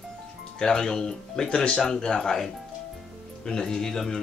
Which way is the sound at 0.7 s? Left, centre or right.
Centre.